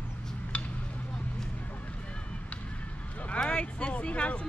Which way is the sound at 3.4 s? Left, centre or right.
Left.